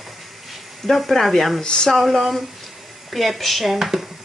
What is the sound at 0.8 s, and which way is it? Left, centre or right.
Speech, centre.